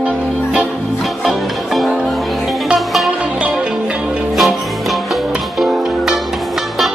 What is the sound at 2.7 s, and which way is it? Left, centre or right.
Music, centre.